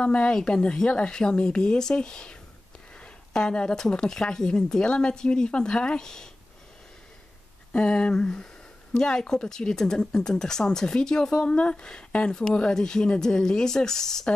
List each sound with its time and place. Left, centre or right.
0.0 s speech: left
3.3 s speech: left
7.7 s speech: left